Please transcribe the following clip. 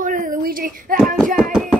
Luigi, I'm trying.